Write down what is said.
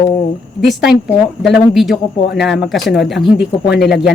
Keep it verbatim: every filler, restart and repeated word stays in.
This time po, dalawang video ko po na magkasunod ang hindi ko po nilagyan.